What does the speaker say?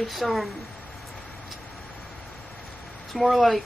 It's more like